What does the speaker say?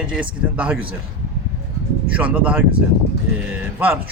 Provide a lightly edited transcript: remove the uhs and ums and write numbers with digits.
Bence eskiden daha güzel. Şu anda daha güzel. Var.